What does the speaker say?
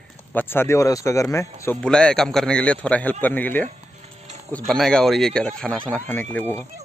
But शादी हो रहा है उसका घर में, सो बुलाया है काम करने के लिए, थोड़ा हेल्प करने के लिए, कुछ बनाएगा और ये क्या खाना साना खाने के लिए वो।